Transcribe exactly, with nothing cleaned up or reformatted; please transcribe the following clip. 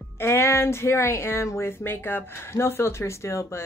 And here I am with makeup, no filter still, but